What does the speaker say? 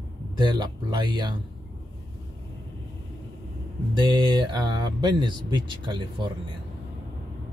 De la playa de Venice Beach, California.